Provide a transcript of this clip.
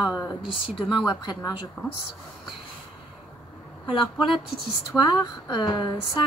d'ici demain ou après-demain, je pense. Alors pour la petite histoire, ça